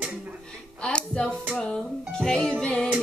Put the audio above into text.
Myself from caving.